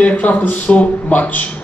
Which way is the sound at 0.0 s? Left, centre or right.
Left.